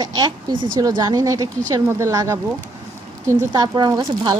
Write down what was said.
এক পিসই ছিল, জানি না এটা কিসের মধ্যে লাগাবো, কিন্তু তারপর আমার কাছে ভালো।